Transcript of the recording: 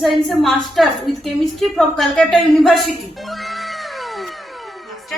সায়েন্সে masters with chemistry from Calcutta University.